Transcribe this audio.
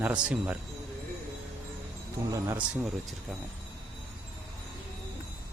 நரசிம்மர் தூணில் நரசிம்மர் வச்சுருக்காங்க.